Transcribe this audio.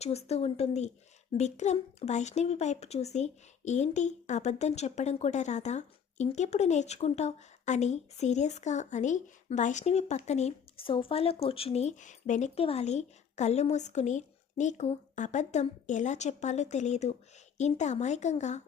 చూస్తూ ఉంటుంది. విక్రమ్ వైష్ణవి వైపు చూసి, ఏంటి అబద్ధం చెప్పడం కూడా రాదా, ఇంకెప్పుడు నేర్చుకుంటావు అని సీరియస్గా అని వైష్ణవి పక్కనే సోఫాలో కూర్చుని వెనక్కి వాలి కళ్ళు మూసుకుని, నీకు అబద్ధం ఎలా చెప్పాలో తెలియదు, ఇంత అమాయకంగా.